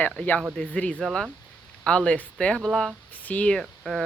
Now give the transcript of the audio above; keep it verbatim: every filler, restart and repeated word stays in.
Ягоди зрізала, але стебла всі.